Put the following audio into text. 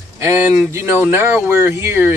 And, you know, now we're here.